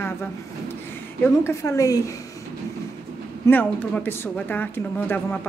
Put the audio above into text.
Eu nunca falei não para uma pessoa, tá? Que me mandava uma